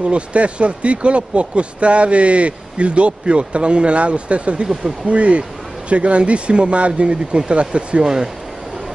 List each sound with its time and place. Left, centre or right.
0.0 s speech: right
8.0 s speech: right